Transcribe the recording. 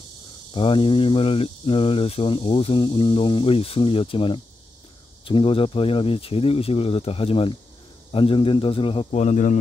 반이민을 내세운 오성운동의 승리였지만 중도좌파 연합이 최대 의식을 얻었다. 하지만 안정된 다수를 확보하는 데는